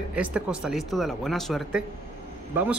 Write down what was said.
Este costalito de la buena suerte. Vamos.